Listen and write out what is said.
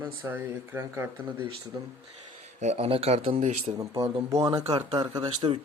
MSI ekran kartını değiştirdim. Anakartını değiştirdim pardon. Bu anakartta arkadaşlar.